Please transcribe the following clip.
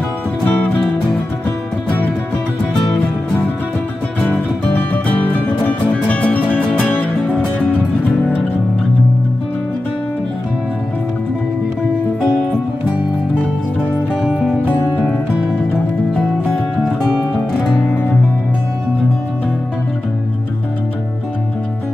(no speech)